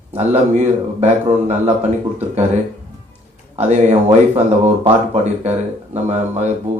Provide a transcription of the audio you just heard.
நல்லா பேக்ரவுண்ட் நல்லா பண்ணி கொடுத்துருக்காரு. அதே என் ஒய்ஃப் அந்த ஒரு பாட்டு பாடியிருக்காரு. நம்ம.